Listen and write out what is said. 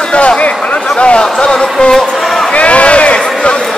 자, 잡아놓고.